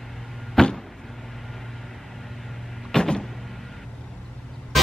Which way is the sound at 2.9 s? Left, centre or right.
Centre.